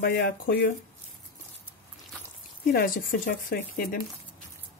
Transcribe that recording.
Bayağı koyu. Birazcık sıcak su ekledim.